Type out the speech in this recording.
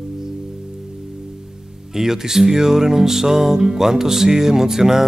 Io ti sfioro e non so quanto sia emozionante.